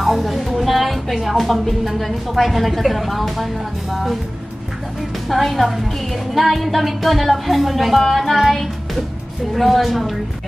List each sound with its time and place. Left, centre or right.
0.0 s music: centre
5.3 s music: centre